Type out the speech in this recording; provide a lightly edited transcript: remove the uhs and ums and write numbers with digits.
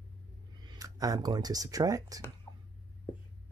I'm going to subtract.